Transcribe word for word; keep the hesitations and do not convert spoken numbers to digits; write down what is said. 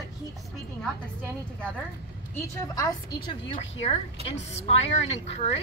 Keep speaking up and standing together. Each of us, each of you here, inspire and encourage.